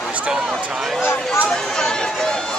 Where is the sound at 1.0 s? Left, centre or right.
Left.